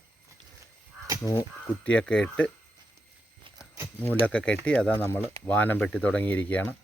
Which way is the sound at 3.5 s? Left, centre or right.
Right.